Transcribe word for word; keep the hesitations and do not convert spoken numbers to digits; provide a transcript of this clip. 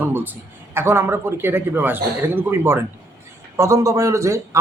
বলছি। এখন আমরা পরীক্ষা এটা কীভাবে আসবে, এটা কিন্তু খুব ইম্পর্টেন্ট। প্রথম দফায় হলো যে।